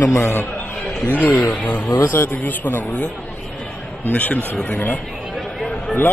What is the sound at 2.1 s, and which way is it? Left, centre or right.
Speech, left.